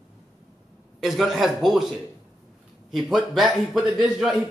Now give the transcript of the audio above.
has bullshit. He put the diss joint.